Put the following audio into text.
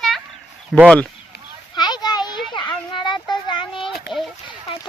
বল। Hi guys, আপনারা তো জানেন এই।